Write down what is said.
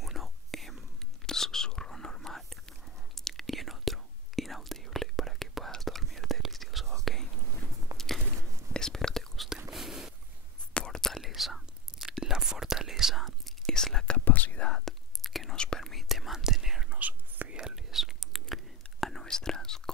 Uno en susurro normal y en otro inaudible para que puedas dormir delicioso, ¿ok? Espero te gusten. Fortaleza. La fortaleza es la capacidad que nos permite mantenernos fieles a nuestras.